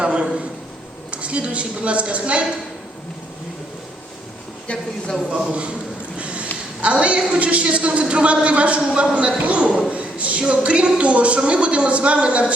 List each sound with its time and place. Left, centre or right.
0.0 s a sound: right
1.1 s speech: right
4.7 s speech: left
5.5 s speech: right
6.1 s a sound: right
6.8 s speech: right